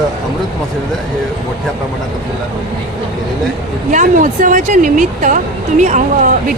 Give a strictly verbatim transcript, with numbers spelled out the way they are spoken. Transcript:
अमृत महोत्सव हे मोठ्या प्रमाणात आपल्याला केलेलं आहे. या महोत्सवाच्या निमित्त तुम्ही अ,